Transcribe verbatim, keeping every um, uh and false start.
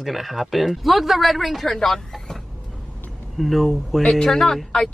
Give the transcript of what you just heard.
Gonna happen. Look, the red ring turned on. No way. It turned on. I